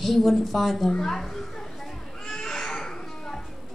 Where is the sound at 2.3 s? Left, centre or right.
Centre.